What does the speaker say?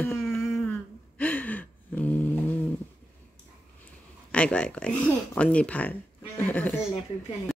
아이고, 아이고, 아이고. 언니 발. 양말 벗을래, 불편해.